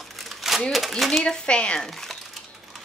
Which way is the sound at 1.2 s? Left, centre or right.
Centre.